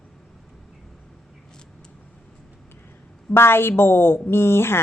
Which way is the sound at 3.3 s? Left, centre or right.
Left.